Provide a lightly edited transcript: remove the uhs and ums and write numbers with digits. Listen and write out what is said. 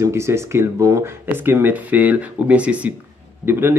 M kesyon èske l bon, èske m mèt fè l, oubyen sesi. Depi w tande.